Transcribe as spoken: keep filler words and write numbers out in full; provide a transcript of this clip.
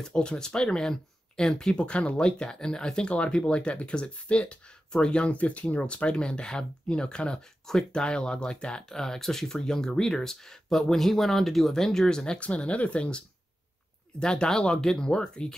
Ultimate Spider-Man, and people kinda liked that. And I think a lot of people like that because it fit for a young fifteen-year-old Spider-Man to have, you know, kinda quick dialogue like that, uh, especially for younger readers. But when he went on to do Avengers and X-Men and other things, that dialogue didn't work. You